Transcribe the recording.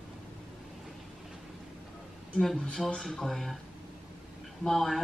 무서웠을 거예요. 고마워요.